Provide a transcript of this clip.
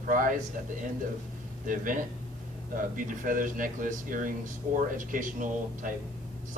Prize at the end of the event, beaded feathers, necklace, earrings, or educational type.